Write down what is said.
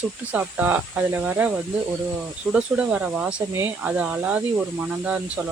சுட்டு சாப்பிட்டா அதில் வர வந்து ஒரு சுட சுட வர வாசமே அது அலாதி ஒரு மணம்தான் சொல்லணும்.